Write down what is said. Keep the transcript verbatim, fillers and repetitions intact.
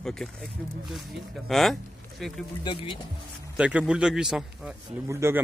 Ok. Avec le Bulldog huit là. Hein? Je suis avec le Bulldog huit. T'es avec le Bulldog huit cents. Ouais. Le Bulldog.